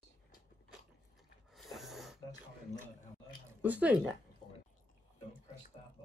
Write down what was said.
薄いね。